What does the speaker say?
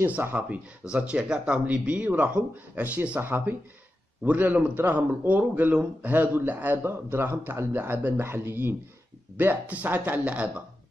صحفي زاتشي كاع عطاهم les billets وراحوا 20 صحفي، ورا لهم الدراهم الاورو، قال لهم هادو اللعابه دراهم تاع اللعابه المحليين. باع 9 تاع اللعابه.